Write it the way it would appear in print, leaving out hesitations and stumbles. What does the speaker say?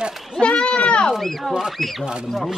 No! The croc has got him.